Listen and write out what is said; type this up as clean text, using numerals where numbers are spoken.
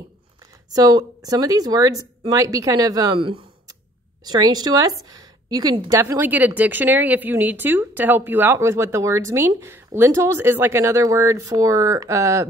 So some of these words might be kind of strange to us. You can definitely get a dictionary if you need to, to help you out with what the words mean. Lentils is like another word for